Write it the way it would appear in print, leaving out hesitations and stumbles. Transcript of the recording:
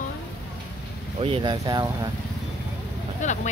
Ủa vậy là sao hả? Tức là con bé.